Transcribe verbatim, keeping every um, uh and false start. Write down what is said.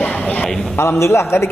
Alhamdulillah tadi.